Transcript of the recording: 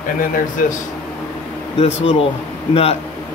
And then there's this little nut.